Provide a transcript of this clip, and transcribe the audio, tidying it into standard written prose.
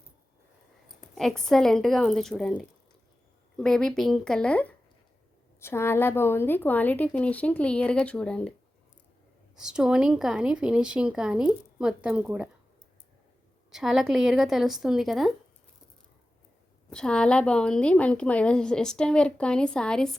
ఎక్సలెంట్గా ఉంది చూడండి. Baby pink colour చాలా బాగుంది. క్వాలిటీ, ఫినిషింగ్ క్లియర్గా చూడండి. స్టోనింగ్ కానీ ఫినిషింగ్ కానీ మొత్తం కూడా చాలా క్లియర్గా తెలుస్తుంది కదా. చాలా బాగుంది. మనకి వెస్ట్రన్ వేర్ కానీ శారీస్.